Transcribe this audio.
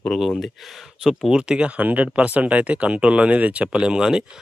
పురుగు ఉంది. సో పూర్తిగా 100% అయితే కంట్రోల్ అనేది చెప్పలేము, కానీ.